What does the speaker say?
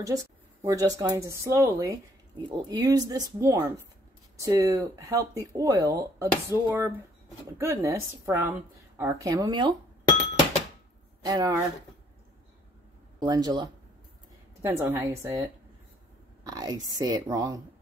We're just going to slowly use this warmth to help the oil absorb the goodness from our chamomile and our calendula. Depends on how you say it. I say it wrong.